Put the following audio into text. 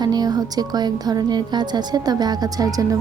এখানে হচ্ছে কয়েক ধরনের গাছ আছে, তবে আগাছার জন্য।